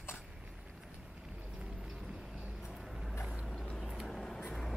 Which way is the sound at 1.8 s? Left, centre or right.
Centre.